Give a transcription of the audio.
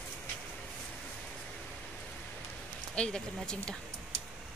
এই দেখেন ম্যাচিংটা।